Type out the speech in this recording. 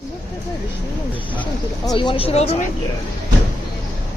Oh, you want to shoot over me? Yeah.